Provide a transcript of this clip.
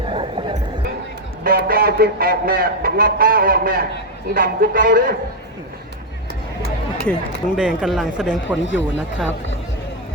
บอกกล่าวสิ่งออกแม่บักงอป้าออกแม่มึงดำกูเก่าเด้ โอเคน้องแดงกำลังแสดงผลอยู่นะครับ